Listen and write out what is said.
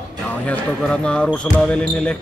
Já, hann hélt okkur hérna rosalega vel inn í leiknum.